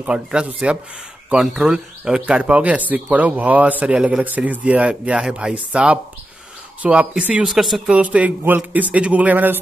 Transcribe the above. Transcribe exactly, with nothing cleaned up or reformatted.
Contrast, उसे आप control कर पाओगे। देख पा रहे हो बहुत सारे अलग अलग सेटिंग्स दिया गया है भाई साहब। सो आप इसे यूज कर सकते हो दोस्तों। एक गूगल इस Google camera.